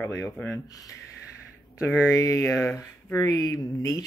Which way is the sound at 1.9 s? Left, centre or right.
Left.